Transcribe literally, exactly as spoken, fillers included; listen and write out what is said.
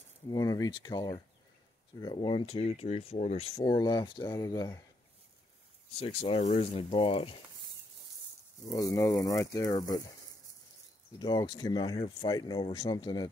One of each color. So we got one, two, three, four. There's four left out of the six I originally bought. There was another one right there, but the dogs came out here fighting over something at